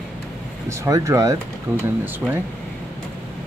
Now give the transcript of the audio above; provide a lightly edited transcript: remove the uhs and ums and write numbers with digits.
This hard drive goes in this way.